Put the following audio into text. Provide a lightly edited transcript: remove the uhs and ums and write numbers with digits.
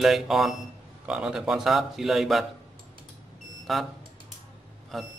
Relay on, các bạn có thể quan sát relay bật, tắt, bật.